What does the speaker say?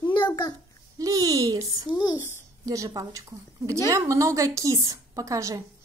Много. Лис. Лис. Держи палочку. Где много кис? Покажи.